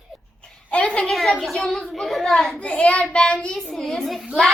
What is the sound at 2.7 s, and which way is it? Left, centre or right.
Child singing, left.